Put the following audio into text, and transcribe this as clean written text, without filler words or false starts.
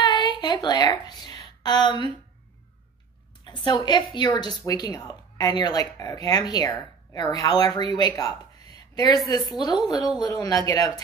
Hi, Blair. So if you're just waking up and you're like, okay, I'm here, or however you wake up, there's this little, little, little nugget of